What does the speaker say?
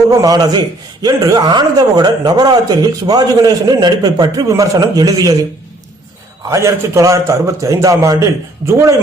பூர்வமானது என்று ஆனந்த விகடன் நவராத்திரியில் சிவாஜி கணேசனின் நடிப்பை பற்றி விமர்சனம் எழுதியது. 1965ஆம் ஆண்டில் ஜூலை